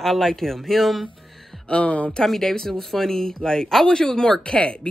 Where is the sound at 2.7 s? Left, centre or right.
Centre.